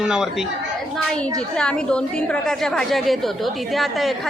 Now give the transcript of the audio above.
जीवनावरती? नाही, जिथे आम्ही दोन तीन प्रकारच्या भाज्या घेत होतो तिथे आता एखाद.